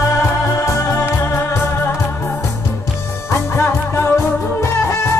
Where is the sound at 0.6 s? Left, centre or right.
Left.